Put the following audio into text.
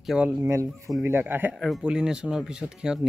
কেৱল মেল ফুলবিলাক আহে আৰু পলিনেশ্যনৰ পিছত সিহঁত।